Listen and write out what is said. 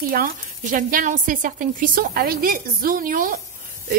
J'aime bien lancer certaines cuissons avec des oignons.